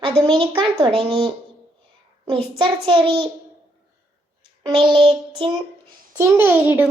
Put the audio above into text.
അത് മിനുക്കാൻ തുടങ്ങി. Mister cherry മെല്ലെ ചിന്തയിലിടും.